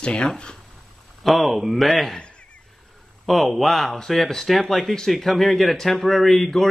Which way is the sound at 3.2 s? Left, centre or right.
Centre.